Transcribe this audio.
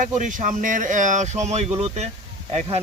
আশা করি সামনের সময়গুলোতে এখানে।